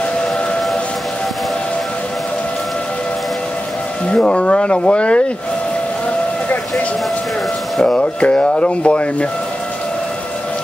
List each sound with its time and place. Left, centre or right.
4.2 s speech: left
7.8 s speech: left